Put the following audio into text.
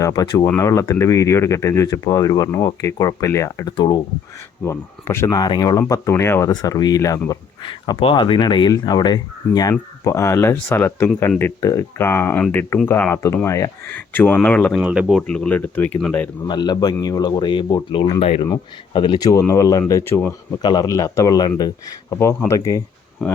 അപ്പോൾ ചുവന്ന വെള്ളത്തിന്റെ വീഡിയോ എടുക്കട്ടെ എന്ന് ചോദിച്ചപ്പോൾ അവർ പറഞ്ഞു ഓക്കെ കുഴപ്പമില്ല എടുത്തോളൂ എന്ന് പറഞ്ഞു. പക്ഷേ നാരങ്ങ വെള്ളം 10 മണിയാവാതെ സെർവ് ചെയ്യില്ല എന്ന് പറഞ്ഞു. അപ്പോൾ അതിനിടയിൽ അവിടെ ഞാൻ പല സ്ഥലത്തും കണ്ടിട്ടും കാണാത്തതുമായ ചുവന്ന വെള്ളങ്ങളുടെ ബോട്ടിലുകൾ എടുത്തു വയ്ക്കുന്നുണ്ടായിരുന്നു. നല്ല ഭംഗിയുള്ള കുറേ ബോട്ടിലുകളുണ്ടായിരുന്നു. അതിൽ ചുവന്ന വെള്ളമുണ്ട്, കളറില്ലാത്ത വെള്ളമുണ്ട്. അപ്പോൾ അതൊക്കെ.